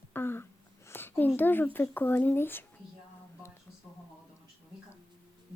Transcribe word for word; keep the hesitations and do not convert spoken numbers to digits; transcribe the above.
А. Він дуже прикольний. Я бачу свого молодого чоловіка.